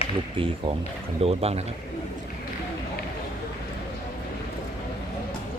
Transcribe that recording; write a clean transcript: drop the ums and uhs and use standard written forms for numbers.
ลูกตีของคอนโดบ้างนะครับ